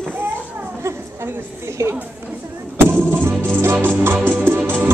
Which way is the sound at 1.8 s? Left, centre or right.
Right.